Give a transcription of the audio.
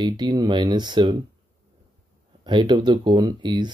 18 minus 7. Height of the cone is